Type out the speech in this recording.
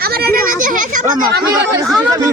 আমার এটা না দিয়ে।